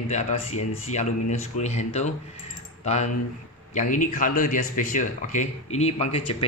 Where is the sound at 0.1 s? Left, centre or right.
Centre.